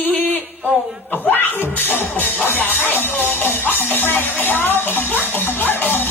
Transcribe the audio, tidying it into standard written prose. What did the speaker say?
โอ่ง โอ้โห อยากให้โอ่ง แม่ไม่ยอม